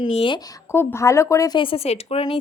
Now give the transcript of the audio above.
নিয়ে খুব ভালো করে ফেসে সেট করে নিচ্ছি।